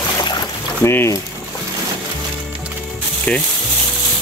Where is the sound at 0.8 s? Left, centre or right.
Left.